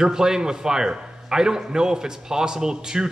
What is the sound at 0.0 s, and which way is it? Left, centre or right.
A man's voice, centre.